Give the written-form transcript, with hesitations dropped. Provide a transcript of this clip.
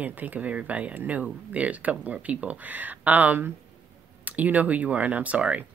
Can't think of everybody. I know there's a couple more people. You know who you are, and I'm sorry.